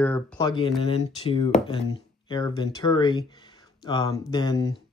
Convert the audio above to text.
You're plugging it into an AirVenturi, then